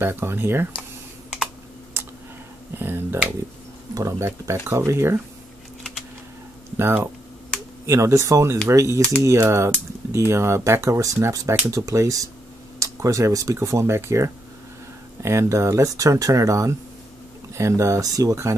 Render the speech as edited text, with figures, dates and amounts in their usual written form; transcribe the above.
Back on here, and we put on back the back cover here. Now, you know, this phone is very easy. The back cover snaps back into place. Of course, you have a speakerphone back here, and let's turn it on and see what kind